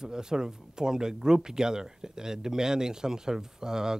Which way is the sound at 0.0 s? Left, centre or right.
Right.